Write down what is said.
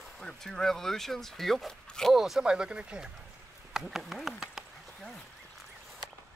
Look at 2 revolutions, heel. Oh, somebody looking at the camera. Look at me. Let's go.